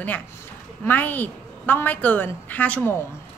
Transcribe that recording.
เนี่ย ไม่ต้องไม่เกิน 5 ชั่วโมง